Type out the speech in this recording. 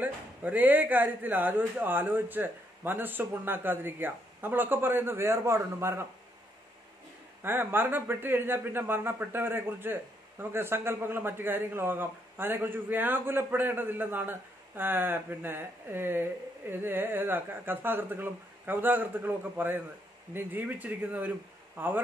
ഒരേ കാര്യത്തിൽ ആലോചിച്ച് ആലോചിച്ച് മനസ്സ് പുണ്ണാക്കാതിരിക്കുക. നമ്മളൊക്കെ പറയുന്ന വേർപാടുണ്ട്, മരണം. മരണപ്പെട്ട് കഴിഞ്ഞാൽ പിന്നെ മരണപ്പെട്ടവരെ കുറിച്ച് നമുക്ക് സങ്കല്പങ്ങളും മറ്റു കാര്യങ്ങളും ആകാം. അതിനെക്കുറിച്ച് വ്യാകുലപ്പെടേണ്ടതില്ലെന്നാണ് പിന്നെ ഏതാ കഥാകൃത്തുക്കളും കവിതാകൃത്തുക്കളും ഒക്കെ പറയുന്നത്. ഇനി ജീവിച്ചിരിക്കുന്നവരും അവർ.